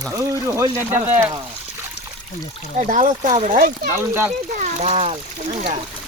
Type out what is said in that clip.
ওই হইল না। এই ডাল হচ্ছে আবার, এই। ডাল ডাল। ডাল আঙ্গা।